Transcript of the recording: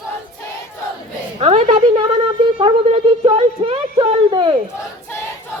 আমাদের দাবি না মানা অবধি কর্মবিরতি চলছে, চলবে।